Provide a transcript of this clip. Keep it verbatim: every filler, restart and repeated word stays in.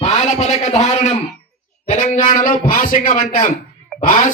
పాలపలక ధారణం తెలంగాణలో భాషంగం అంటాం. భాష.